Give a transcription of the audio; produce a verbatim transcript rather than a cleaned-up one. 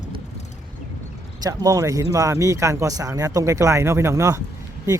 จะมองได้เห็นว่ามีการก่อสร้างเนี่ยตรงไกลๆเนาะพี่น้องเนาะมี